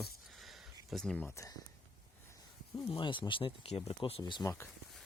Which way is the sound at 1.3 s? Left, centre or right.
Left.